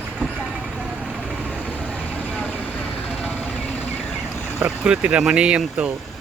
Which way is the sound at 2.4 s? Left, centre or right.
Left.